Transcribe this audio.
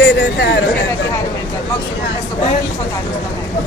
Férheti 3 ember maximum, ezt a bank így határozta meg.